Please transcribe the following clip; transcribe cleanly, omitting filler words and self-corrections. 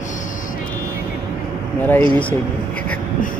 मेरा ये भी सही है।